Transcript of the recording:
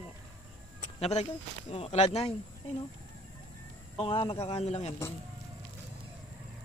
Ano ba tawag doon? Yung Cloud 9. Ayun oh. Oo nga, magkakano lang yan.